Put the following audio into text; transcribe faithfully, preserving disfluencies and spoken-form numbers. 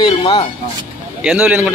எந்த ஊர்லேருந்து?